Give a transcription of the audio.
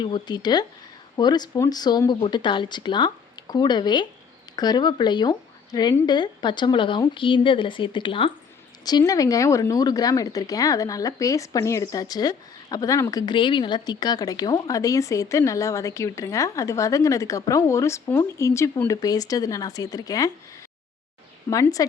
ஊற்றிட்டு ஒரு ஸ்பூன் சோம்பு போட்டு தாளிச்சிக்கலாம். கூடவே கருவேப்பிலையும் 2 பச்சை மிளகாவும் கீந்து அதில் சேர்த்துக்கலாம். சின்ன வெங்காயம் ஒரு 100 கிராம் எடுத்திருக்கேன். அதை நல்லா பேஸ்ட் பண்ணி எடுத்தாச்சு. அப்போ தான் நமக்கு கிரேவி நல்லா திக்காக கிடைக்கும். அதையும் சேர்த்து நல்லா வதக்கி விட்டுருங்க. அது வதங்கினதுக்கப்புறம் ஒரு ஸ்பூன் இஞ்சி பூண்டு பேஸ்ட்டு அதில் நான் சேர்த்துருக்கேன். மண்.